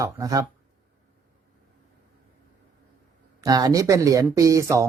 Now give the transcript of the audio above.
นะครับ อันนี้เป็นเหรียญปี